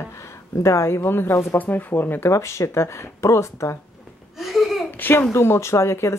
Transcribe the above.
Да, и он играл в запасной форме. Это вообще-то просто... Чем думал человек, я до